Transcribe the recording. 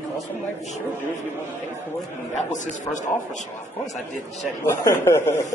So I'm like, sure, dude, if you want to pay for it. And that was his first offer, so of course I didn't shut him up.